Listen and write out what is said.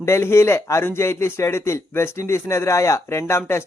ഡൽഹിയിലെ അരുൺ ജെയ്റ്റ്ലി സ്റ്റേഡിയത്തിൽ വെസ്റ്റ് ഇൻഡീസിനെതിരായ രണ്ടാം ടെസ്റ്റ്.